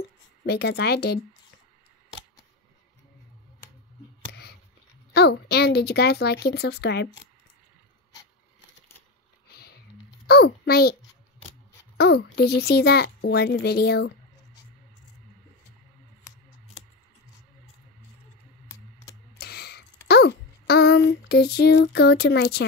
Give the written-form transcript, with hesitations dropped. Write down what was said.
Because I did. Oh, and did you guys like and subscribe? Oh, did you see that one video? Oh, did you go to my channel?